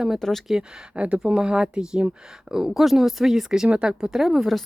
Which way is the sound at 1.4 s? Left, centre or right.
Right.